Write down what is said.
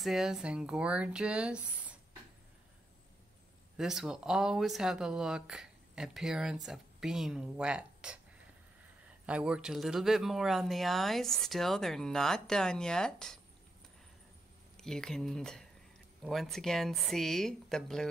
Is and gorgeous. This will always have the look, appearance of being wet. I worked a little bit more on the eyes. Still, they're not done yet. You can once again see the blue.